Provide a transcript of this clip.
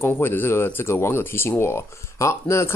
公会的这个网友提醒我。好，那看。